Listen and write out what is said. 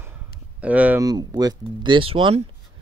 With this one.